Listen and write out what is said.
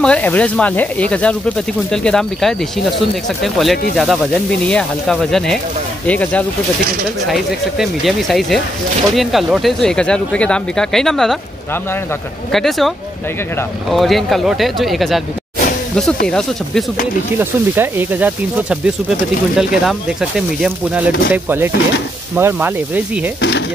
मगर एवरेज माल है। 1000 रुपये प्रति क्विंटल के दाम बिका है। देशी लहसुन देख सकते हैं, क्वालिटी ज़्यादा वजन भी नहीं है, हल्का वजन है। 1000 रुपये प्रति क्विंटल। साइज़ देख सकते हैं, मीडियम ही साइज़ है। और ये इनका लॉट है जो 1000 रुपये के दाम बिका। कई नाम दादा? रामनारायण धाकड़। कटे से हो? खेड़ा। और ये इनका लॉट है जो 1000 बिका। दोस्तों 1326 रुपये देशी लहसुन बिका है, 1326 रुपये प्रति क्विंटल के दाम। देख सकते हैं, medium Poona Laddu type quality है, मगर माल एवरेज ही है।